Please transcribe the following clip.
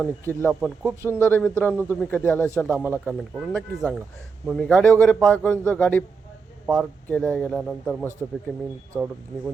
आणि किल्ला पण खूप सुंदर आहे मित्रांनो. तुम्ही कधी आले असाल तर आम्हाला कमेंट करून नक्की सांगा. मग मी गाडी वगैरे पार्क करून, गाडी पार्क केल्या गेल्यानंतर मस्तपैकी मी चढ निघून.